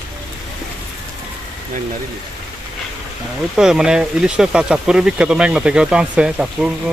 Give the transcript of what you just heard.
মেঘনার ইলিশ। হ্যাঁ, ওই তো মানে ইলিশটা তার চাঁদপুরের বিখ্যাত মেঘনা থেকে হয়তো আনছে, চাঁদপুর।